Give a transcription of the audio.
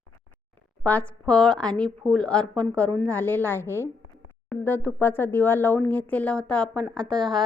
5 फळ आणि फूल अर्पण करून झालेलं आहे. शुद्ध तुपाचा दिवा लावून घेतलेला होता आपण. आता हा.